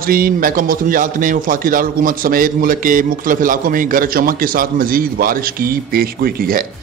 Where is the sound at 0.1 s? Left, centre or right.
Right.